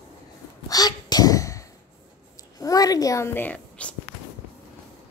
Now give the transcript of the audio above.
हट, मर गया मैं।